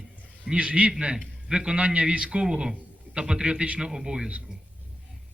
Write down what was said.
ніж гідне виконання військового та патріотичного обов'язку.